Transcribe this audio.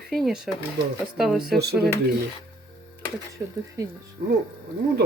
Фініша. Да, Осталося до середини. Так що до фінішу. Ну да.